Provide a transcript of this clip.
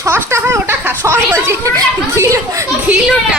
সসটা হয় ওটা খা, সস বলছি, ঘিলুটা।